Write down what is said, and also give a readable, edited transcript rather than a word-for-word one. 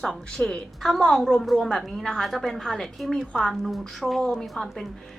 2 เฉด ถ้ามองรวมๆแบบนี้นะคะ จะเป็น palette ที่มีความ neutral มีความเป็น